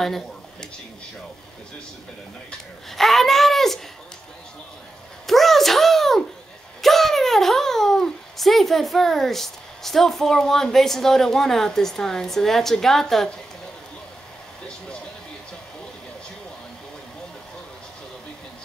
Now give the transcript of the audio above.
And that is throws home! Got him at home! Safe at first. Still 4-1, bases loaded, 1 out this time. So they actually got the. This was going to be a tough ball to get two on, going home to first, so they'll be.